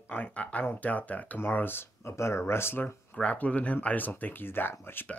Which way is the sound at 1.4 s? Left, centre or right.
Left.